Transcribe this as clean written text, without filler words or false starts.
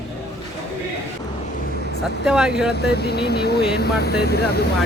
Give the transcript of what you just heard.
ಸತ್ಯವಾಗಿ ಹೇಳ್ತಾ ಇದ್ದೀನಿ, ನೀವು ಏನು ಮಾಡ್ತಾ ಇದ್ದೀರಿ ಅದು ಮಾಡಿ.